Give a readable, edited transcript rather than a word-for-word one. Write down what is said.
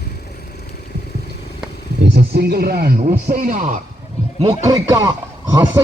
It's a single run. Husainar Mukrika.